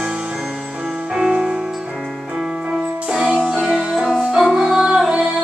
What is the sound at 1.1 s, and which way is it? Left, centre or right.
Music, centre.